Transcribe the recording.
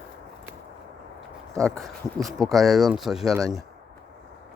Tak uspokajająco zieleń.